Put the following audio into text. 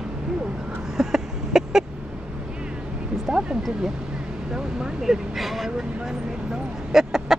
He's talking to you. That was my mating call. I wouldn't mind a mate at all.